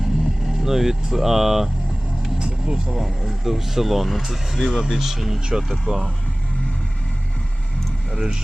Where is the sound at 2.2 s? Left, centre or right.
Centre.